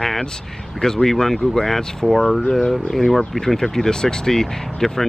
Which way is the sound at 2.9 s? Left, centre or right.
Centre.